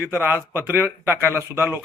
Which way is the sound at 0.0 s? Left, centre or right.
Right.